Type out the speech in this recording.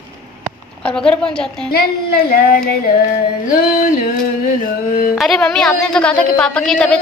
और वो घर पहुंच जाते हैं। अरे मम्मी, आपने तो कहा था कि पापा की तबीयत।